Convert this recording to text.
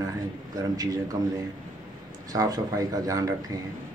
है, गर्म चीज़ें कम लें, साफ़ सफाई का ध्यान रखें।